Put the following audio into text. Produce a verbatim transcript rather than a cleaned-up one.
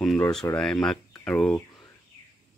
সুন্দৰ চৰাই মাক আৰু।